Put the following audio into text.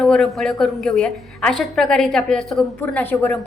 वरणफळं करून घेऊया. अशाच प्रकारे इथे आपल्याला संपूर्ण असे वरण.